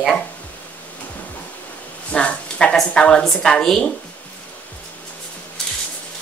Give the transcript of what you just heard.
Ya. Nah, kita kasih tahu lagi sekali.